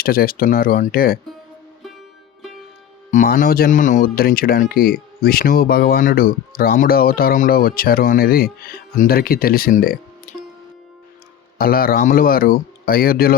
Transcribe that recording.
చేస్తున్నారు అంటే, మానవ జన్మను ఉద్ధరించడానికి విష్ణువు భగవానుడు రాముడు అవతారంలో వచ్చారు అనేది అందరికీ తెలిసిందే. అలా రాముల వారు అయోధ్యలో.